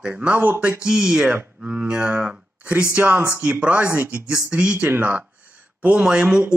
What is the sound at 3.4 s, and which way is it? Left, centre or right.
Speech, centre.